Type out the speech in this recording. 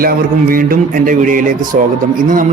എല്ലാവർക്കും വീണ്ടും എന്റെ വീഡിയോയിലേക്ക് സ്വാഗതം. ഇന്ന് നമ്മൾ